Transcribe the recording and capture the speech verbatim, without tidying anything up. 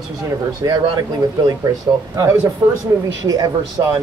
University, ironically with Billy Crystal. Oh. That was the first movie she ever saw.